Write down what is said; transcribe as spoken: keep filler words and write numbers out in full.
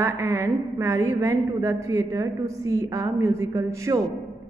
And Mary went to the theatre to see a musical show.